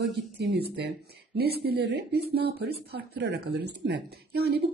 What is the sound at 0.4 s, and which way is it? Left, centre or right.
A woman's voice, right.